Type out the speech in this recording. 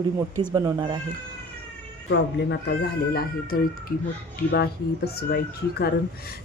मोठीच बनवणार आहे. प्रॉब्लेम आता झालेला आहे, तर इतकी मोठी बाही बसवायची, कारण.